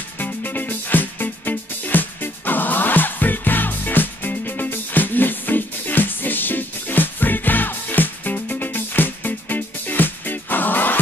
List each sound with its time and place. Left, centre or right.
0.2 s music: left